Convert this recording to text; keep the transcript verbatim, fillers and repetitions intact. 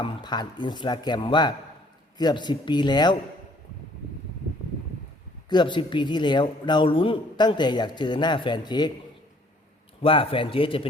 ผ่านอินสตาแกรมว่าเกือบ สิบ ปีแล้ว เกือบ สิบ ปีที่แล้ว เราลุ้นตั้งแต่อยากเจอหน้าแฟนเจ๊ ว่าแฟนเจ๊จะเป็น